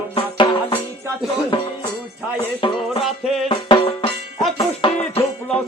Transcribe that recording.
মা কালিকা চলি উঠায় এসো রথে, এক মুষ্টি ধূপল।